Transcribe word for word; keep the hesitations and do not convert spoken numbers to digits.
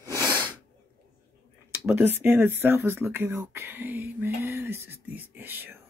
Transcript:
But the skin itself is looking okay, man. It's just these issues.